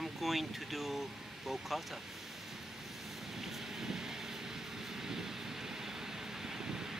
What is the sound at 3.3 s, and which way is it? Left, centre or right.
Vehicle, centre.